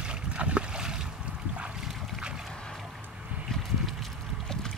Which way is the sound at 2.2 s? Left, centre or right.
Centre.